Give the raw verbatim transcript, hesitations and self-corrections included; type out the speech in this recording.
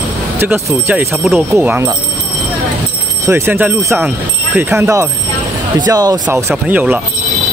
这个暑假也差不多过完了，所以现在路上可以看到比较少小朋友了。